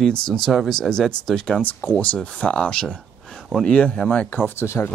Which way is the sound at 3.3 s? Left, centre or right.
Centre.